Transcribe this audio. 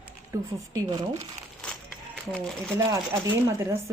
250 வரும். ஸோ இதில் அதே மாதிரி தான்.